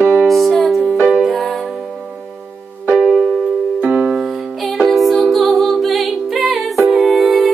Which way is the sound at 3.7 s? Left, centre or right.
Right.